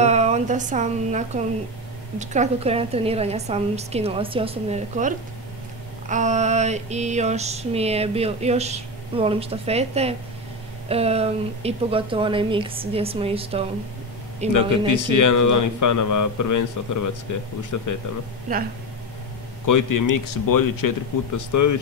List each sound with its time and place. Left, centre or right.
0.0 s speech: centre
2.1 s mantra: centre
14.9 s a man's voice: left
18.5 s mantra: centre
19.6 s a man's voice: left